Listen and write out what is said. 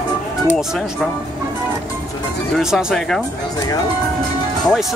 300, je pense. 250? 250. Ah ouais, ça.